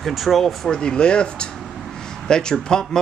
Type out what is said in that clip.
Control for the lift. That's your pump